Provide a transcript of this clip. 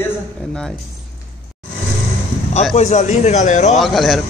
É nóis. Ó, coisa linda, galera, ó. Ó, galera.